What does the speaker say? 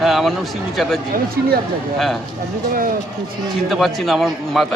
হ্যাঁ, আমার নাম শিবু চ্যাটার্জি। আমি চিনি আপনাকে। হ্যাঁ। আপনি তো চিনতে পারছি না, আমার মাথা।